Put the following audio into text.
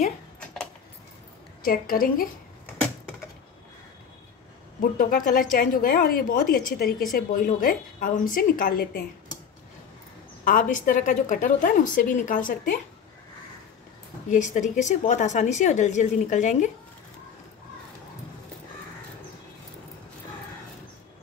Check करेंगे, भुट्टों का colour change हो गया और ये बहुत ही अच्छे तरीके से बॉईल हो गए। अब हम इसे निकाल लेते हैं। आप इस तरह का जो कटर होता है ना, उससे भी निकाल सकते हैं। ये इस तरीके से बहुत आसानी से और जल्दी जल्दी निकल जाएंगे।